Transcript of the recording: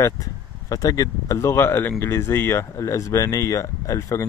فتجد اللغة الإنجليزية، الأسبانية، الفرنسية.